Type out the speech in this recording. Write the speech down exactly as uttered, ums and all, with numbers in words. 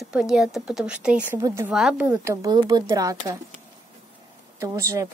Понятно, потому что если бы два было, то было бы драка. Это уже.